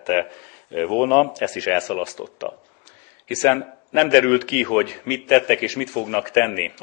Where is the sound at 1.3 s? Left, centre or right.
Centre.